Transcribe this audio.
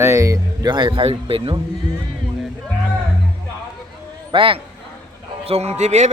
เดี๋ยวให้ใครเป็นเนาะ แป้ง ส่ง GPS.